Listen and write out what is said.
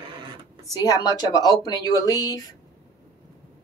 See how much of an opening you will leave?